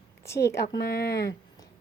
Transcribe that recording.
ฉีกออกมา